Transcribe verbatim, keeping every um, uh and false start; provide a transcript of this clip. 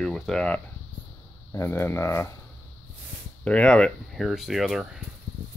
With that. And then uh, there you have it. Here's the other.